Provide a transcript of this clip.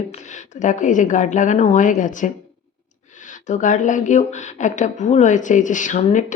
তো দেখো এই যে গার্ড লাগানো হয়ে গেছে। তো গার্ড লাগিয়েও একটা ভুল হয়েছে, এই যে সামনেরটা।